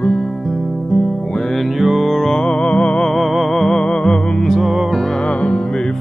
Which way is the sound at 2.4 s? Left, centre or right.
Left.